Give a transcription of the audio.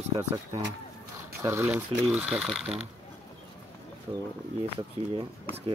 कर सकते हैं, सर्वेलेंस के लिए यूज़ कर सकते हैं। तो ये सब चीज़ें इसके।